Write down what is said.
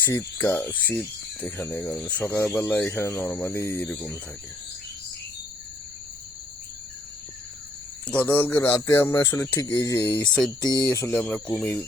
শীত এখানে, কারণ সকালবেলা এখানে নর্মালি এরকম থাকে। গতকালকে রাতে আমরা আসলে ঠিক এই যে এই সাইডটি আসলে আমরা কুমির।